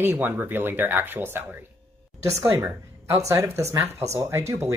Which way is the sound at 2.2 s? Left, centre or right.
Right.